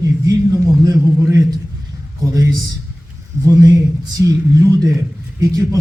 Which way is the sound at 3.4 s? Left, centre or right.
Right.